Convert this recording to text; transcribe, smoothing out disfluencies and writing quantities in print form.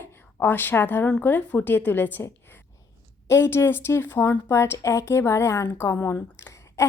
অসাধারণ করে ফুটিয়ে তুলেছে। এই ড্রেসটির ফ্রন্ট পার্ট একেবারে আনকমন।